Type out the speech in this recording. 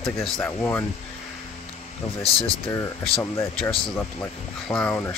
I think it's that one of his sister or something that dresses up like a clown or